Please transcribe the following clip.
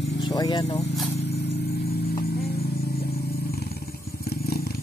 So, ayan, oh.